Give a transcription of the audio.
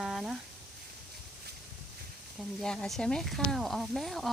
นะ กันยาใช่ไหมข้าวออกแล้วอ